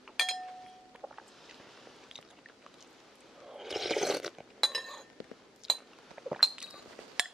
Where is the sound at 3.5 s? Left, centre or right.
Centre.